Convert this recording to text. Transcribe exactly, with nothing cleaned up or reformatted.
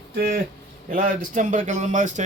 எல்லா distemper colour மாதிரி.